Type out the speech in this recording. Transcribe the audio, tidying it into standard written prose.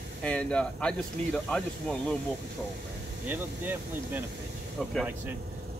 And I just want a little more control, man. It'll definitely benefit you. Okay. Like I said,